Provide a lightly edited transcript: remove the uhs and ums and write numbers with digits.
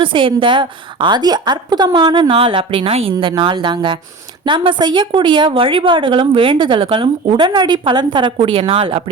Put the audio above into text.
சேர்ந்த அதி அற்புதமான நாள் அப்படின்னா இந்த நாள் தாங்க. நம்ம செய்யக்கூடிய வழிபாடுகளும் வேண்டுதல்களும் உடனடி பலன் தரக்கூடிய நாள்.